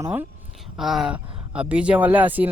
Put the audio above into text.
మనం ఆ బీజిఎం వల్లే ఆ సీన్.